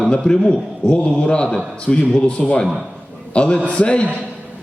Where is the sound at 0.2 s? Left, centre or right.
Centre.